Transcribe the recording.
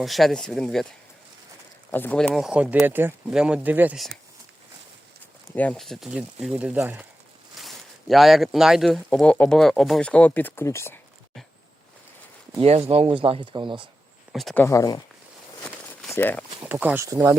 Ще десь будемо дивитися. А тако будемо ходити, будемо дивитися. Йдемо тоді, люди, далі. Я як знайду, обов'язково підключуся. Є знову знахідка у нас. Ось така гарна. Я покажу, тут немає.